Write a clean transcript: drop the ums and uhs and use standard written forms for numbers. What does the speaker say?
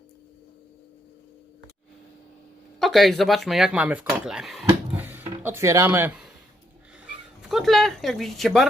Ok, zobaczmy, jak mamy w kotle. Otwieramy. W kotle, jak widzicie, bardzo